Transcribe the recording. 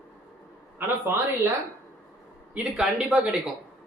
ஆனால் ஃபாரின்ல இது கண்டிப்பாக கிடைக்கும்.